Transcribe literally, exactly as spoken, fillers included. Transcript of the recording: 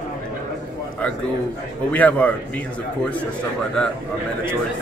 I go, but we have our meetings, of course, and stuff like that, our mandatory.